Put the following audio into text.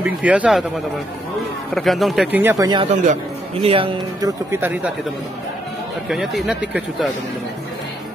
Kambing biasa teman-teman. Tergantung dagingnya banyak atau enggak. Ini yang cerucuki tadi teman-teman. Harganya net 3 juta teman-teman.